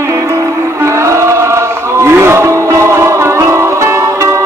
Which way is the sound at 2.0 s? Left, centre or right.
Right.